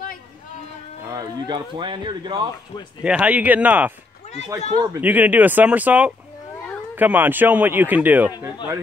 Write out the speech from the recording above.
All right, you got a plan here to get off? Yeah, how you getting off? Just like Corbin. You gonna do a somersault? Come on, show them what you can do. Okay, right.